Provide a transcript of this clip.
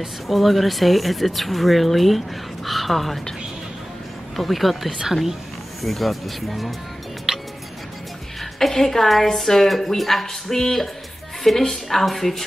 All I gotta say is it's really hard, but we got this, honey. We got this, mama. Okay guys, so we actually finished our food.